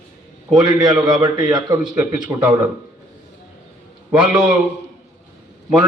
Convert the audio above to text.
Coal ఇండియాలో కాబట్టి అక్కడి నుంచి తెప్పించుకుంటా ఉన్నారు వాళ్ళు. మొన్న.